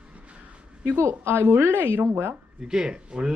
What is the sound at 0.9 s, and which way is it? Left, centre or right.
A woman's voice, right.